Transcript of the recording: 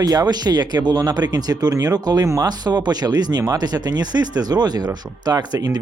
Явище, яке було наприкінці турніру, коли масово почали зніматися тенісисти з розіграшу. Так, це.